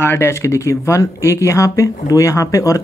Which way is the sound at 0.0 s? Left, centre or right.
Left.